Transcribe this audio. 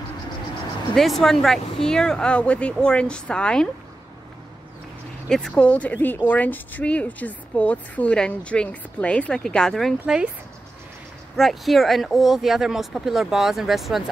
This one right here with the orange sign. It's called the Orange Tree, which is sports, food and drinks place, like a gathering place. Right here, and all the other most popular bars and restaurants.